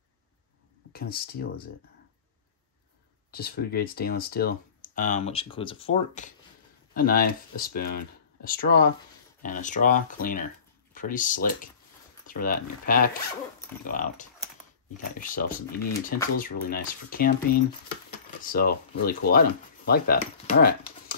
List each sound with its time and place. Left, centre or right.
0.9 s speech: left
3.3 s speech: left